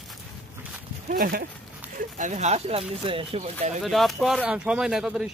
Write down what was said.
আমি হাসলাম নিচে। আচ্ছা, অফ কর, সময় নাই, তাড়াতাড়ি।